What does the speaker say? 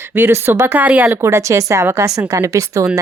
వీరు శుభకార్యాలు కూడా చేసే అవకాశం కనిపిస్తూ ఉంది.